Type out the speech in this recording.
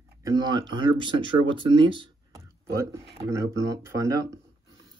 I'm not 100% sure what's in these, but we're going to open them up and find out.